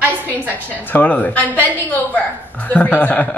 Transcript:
Ice cream section. Totally. I'm bending over the freezer.